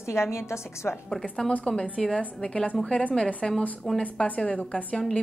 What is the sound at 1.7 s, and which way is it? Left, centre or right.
A woman's voice, centre.